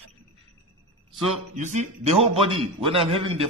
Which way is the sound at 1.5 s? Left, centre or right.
Right.